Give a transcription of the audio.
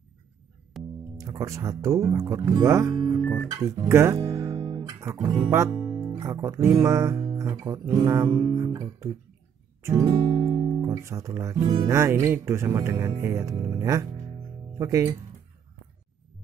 Akord 1, akord 2, akord 3, akord 4, akord 5, akord 6, akord 7, akord 1 lagi. Nah, ini do sama dengan E ya teman-teman ya. Oke.